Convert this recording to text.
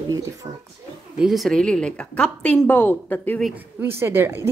Beautiful. This is really like a captain boat that we said there.